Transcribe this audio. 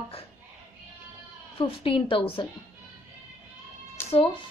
15,000. So